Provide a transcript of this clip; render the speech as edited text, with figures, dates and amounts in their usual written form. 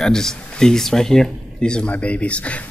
These right here, these are my babies.